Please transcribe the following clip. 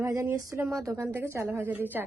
ভাজা নিয়ে এসেছিল মা দোকান থেকে, চাল ভাজা দিয়ে চা।